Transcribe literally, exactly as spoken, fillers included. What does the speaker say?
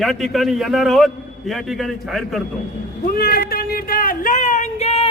या ठिकाणी येणार आहोत, या ठिकाणी जाहीर करतो. पुन्हा एकदा निर्धार लढेंगे.